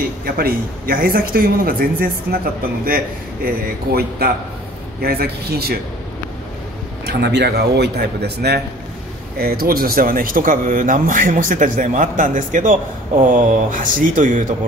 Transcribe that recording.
やっぱり八重咲きというものが全然少なかったので、こういった八重咲き品種、花びらが多いタイプですね。当時としてはね、一株何万円もしてた時代もあったんですけど、走りというところ。